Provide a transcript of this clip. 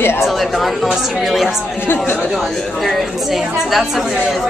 Until they're done, unless you really have something to do. They're insane. So that's definitely really.